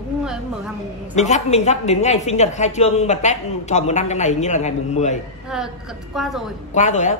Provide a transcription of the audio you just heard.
Mở hàng mùng 6. Mình sắp đến ngày sinh nhật khai trương bật pet tròn một năm trong này, hình như là ngày mùng 10. À, qua rồi. Qua rồi á.